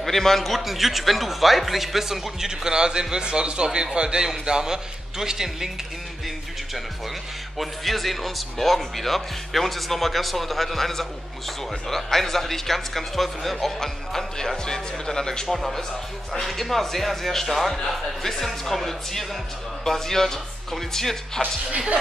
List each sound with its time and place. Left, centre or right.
0.0 s speech: centre
7.5 s speech: centre
15.4 s speech: centre
21.4 s speech: left